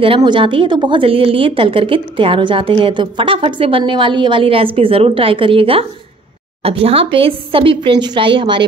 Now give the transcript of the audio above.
गर्म हो जाती है तो बहुत जल्दी जल्दी ये तल करके तैयार हो जाते हैं। तो फटाफट से बनने वाली ये वाली रेसिपी ज़रूर ट्राई करिएगा। अब यहाँ पे सभी फ्रेंच फ्राई हमारे